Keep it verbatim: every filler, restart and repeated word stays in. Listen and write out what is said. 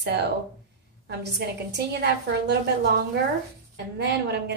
So I'm just gonna continue that for a little bit longer, and then what I'm gonna